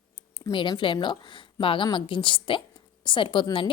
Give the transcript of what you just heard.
Medium ఫ్లేమ్లో బాగా మగ్గించితే సరిపోతుందండి.